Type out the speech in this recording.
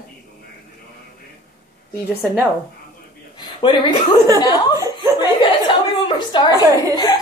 You just said no. What are we going now? Are you gonna tell me when we're starting?